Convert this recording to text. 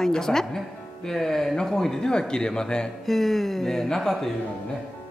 いんですね。ね。で、ノコギリでは切れません。で、ナタというのでね。